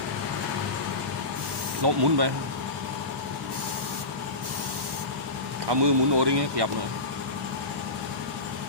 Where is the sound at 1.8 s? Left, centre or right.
Right.